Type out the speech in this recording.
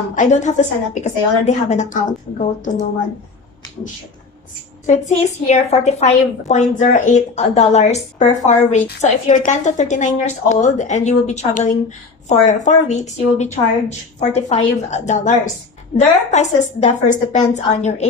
I don't have to sign up because I already have an account. Go to Nomad Insurance. So it says here $45.08 per 4 weeks. So if you're 10 to 39 years old and you will be traveling for 4 weeks, you will be charged $45. Their prices differs depends on your